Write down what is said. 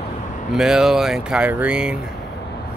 Mill and Kyrene.